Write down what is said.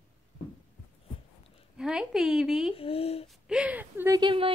Hi, baby. Look at my